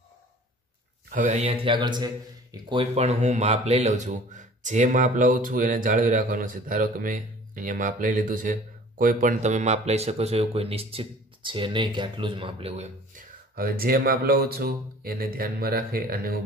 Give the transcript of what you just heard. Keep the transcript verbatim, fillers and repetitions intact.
હવે અહીંયાથી આગળ છે એ કોઈ પણ હું માપ લઈ લઉં છું, જે માપ લઉં છું એને જાળવી રાખવાનું છે. ધારો કે મેં અહીંયા માપ લઈ લીધું છે, કોઈ પણ તમે માપ લઈ શકો છો, એવું કોઈ નિશ્ચિત છે નહીં કે આટલું જ માપ લેવું એમ. હવે જે માપ લઉં છું એને ધ્યાનમાં રાખી અને હું